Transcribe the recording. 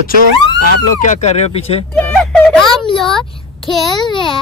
बच्चों, आप लोग क्या कर रहे हो पीछे? हम लोग खेल रहे हैं।